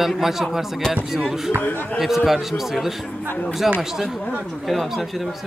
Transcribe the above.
Maç yaparsak eğer güzel olur. Hepsi kardeşimiz sayılır. Güzel maçtı. Kerem abi, sen bir şey demek ister